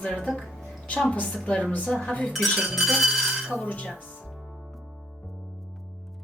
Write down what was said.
Kızdırdık. Çam fıstıklarımızı hafif bir şekilde kavuracağız.